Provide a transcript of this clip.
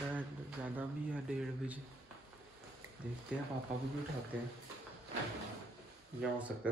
जाना भी है 1:30 बजे, देखते हैं पापा को भी उठाते हैं, या हो सकता है।